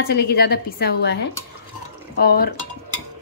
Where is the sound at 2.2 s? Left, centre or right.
Left.